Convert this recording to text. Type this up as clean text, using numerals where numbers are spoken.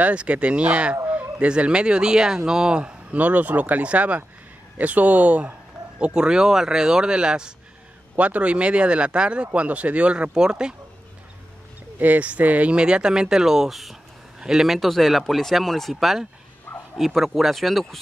Que tenía desde el mediodía no los localizaba. Esto ocurrió alrededor de las 4:30 de la tarde cuando se dio el reporte. Inmediatamente los elementos de la Policía Municipal y Procuración de